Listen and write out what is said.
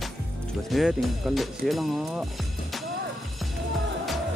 Chuan hetin kal leh zel anga.